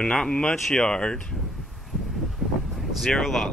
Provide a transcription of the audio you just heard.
Not much yard, zero lot.